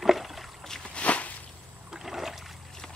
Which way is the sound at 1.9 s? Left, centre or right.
Centre.